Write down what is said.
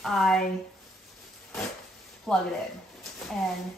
I plug it in. And